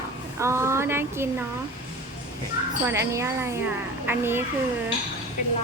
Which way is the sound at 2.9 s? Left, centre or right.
Centre.